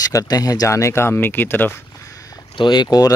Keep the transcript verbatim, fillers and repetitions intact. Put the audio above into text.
करते हैं जाने का अम्मी की तरफ। तो एक और।